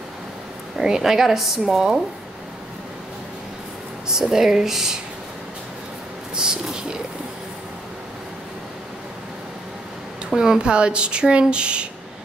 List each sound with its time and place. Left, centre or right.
0.7 s speech: centre
4.1 s speech: centre
6.3 s speech: centre
10.3 s speech: centre